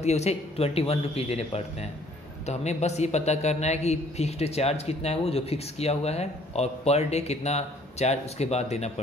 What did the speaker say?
है उसे 21 रुपीज़ देने पड़ते हैं। तो हमें बस ये पता करना है कि फिक्स्ड चार्ज कितना है वो जो फिक्स किया हुआ है, और पर डे कितना चार्ज उसके बाद देना पड़ता।